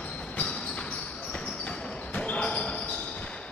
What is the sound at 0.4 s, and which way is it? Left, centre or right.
Basketball bounce, centre.